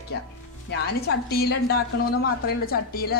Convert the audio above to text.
ഞാൻ ചട്ടിയിൽ ഉണ്ടാക്കണമെന്ന് മാത്രമേ ഉള്ളൂ. ചട്ടിയിൽ.